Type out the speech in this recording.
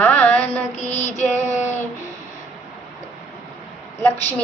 કી જય. Lakshmi.